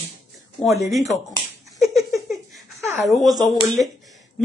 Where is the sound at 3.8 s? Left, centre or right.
Centre.